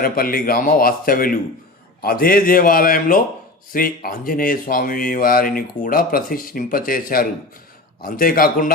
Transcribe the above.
పల్లి గ్రామ వాస్తవ్యులు. అదే దేవాలయంలో శ్రీ ఆంజనేయ స్వామి వారిని కూడా ప్రతిష్ఠింపచేశారు. అంతేకాకుండా.